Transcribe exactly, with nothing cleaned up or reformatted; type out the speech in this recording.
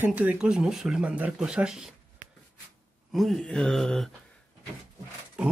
Gente de Cosmos suele mandar cosas muy, eh,